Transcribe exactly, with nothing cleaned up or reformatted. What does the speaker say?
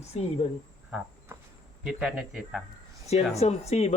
ซี่เบิ่ง ครับ ปิดแฟลชในเจตัง เสียงเซียมซี่